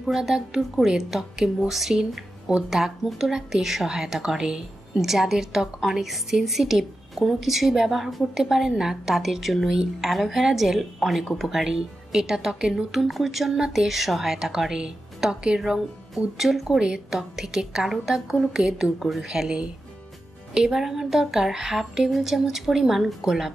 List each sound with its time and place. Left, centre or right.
0.0 s a woman's voice: centre
12.9 s a woman's voice: centre